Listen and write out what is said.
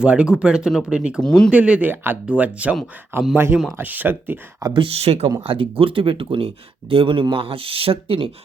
అడుగు పెడుతున్నప్పుడు నీకు ముందే లేదే ఆ ధ్వజం, ఆ మహిమ, ఆ శక్తి, అభిషేకం. అది గుర్తుపెట్టుకుని దేవుని మహాశక్తిని.